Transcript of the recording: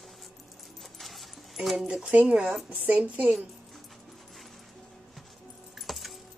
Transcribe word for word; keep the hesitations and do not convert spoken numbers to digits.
And the cling wrap, the same thing.